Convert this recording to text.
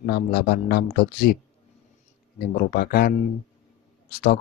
686.zip. Ini merupakan stok.